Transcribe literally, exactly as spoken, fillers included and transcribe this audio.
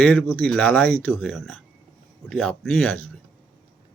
এর প্রতি লালায়িত হয়েও না, ওটি আপনিই আসবে।